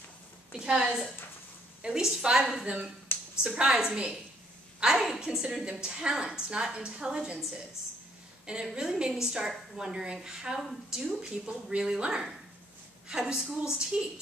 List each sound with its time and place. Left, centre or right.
0.5 s a woman's voice: centre
2.6 s speech: right
3.1 s a sound: left
3.5 s a woman's voice: centre
4.8 s a woman's voice: centre
8.5 s a woman's voice: centre